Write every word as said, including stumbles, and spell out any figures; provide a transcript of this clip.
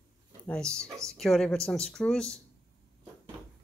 I secured it with some screws.